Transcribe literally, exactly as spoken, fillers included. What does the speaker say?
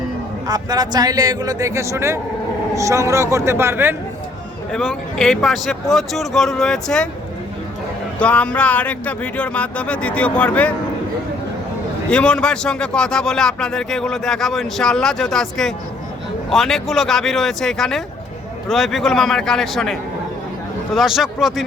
আপনারা চাইলে এগুলো দেখে শুনে সংগ্রহ করতে পারবেন। এবং এই পাশে প্রচুর গরু রয়েছে। তো আমরা আরেকটা ভিডিওর মাধ্যমে দ্বিতীয় পর্বে ইমন ভাইয়ের সঙ্গে কথা বলে আপনাদেরকে এগুলো দেখাবো ইনশাআল্লাহ। যেহেতু আজকে অনেকগুলো গাভী রয়েছে এখানে রফিকুল মামার কালেকশনে। তো দর্শক, প্রতি।